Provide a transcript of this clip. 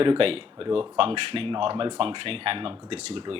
ഒരു കൈ, ഒരു functioning, normal functioning hand നമുക്ക് തിരിച്ചു കിട്ടുകയുള്ളൂ.